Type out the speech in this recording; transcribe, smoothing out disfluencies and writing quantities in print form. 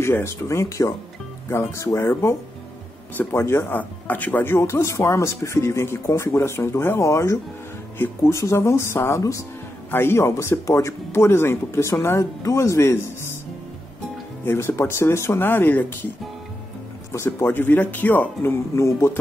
Gesto, vem aqui, ó, Galaxy Wearable. Você pode ativar de outras formas, se preferir. Vem aqui, configurações do relógio, recursos avançados. Aí, ó, você pode, por exemplo, pressionar duas vezes. E aí você pode selecionar ele aqui. Você pode vir aqui, ó, no botão.